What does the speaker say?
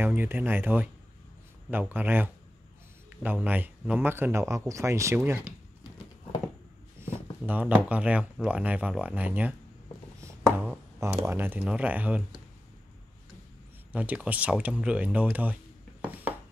Như thế này thôi. Đầu Carel. Đầu này nó mắc hơn đầu Accuphase xíu nha. Đó, đầu Carel loại này và loại này nhá. Đó, và loại này thì nó rẻ hơn. Nó chỉ có 650 đôi thôi.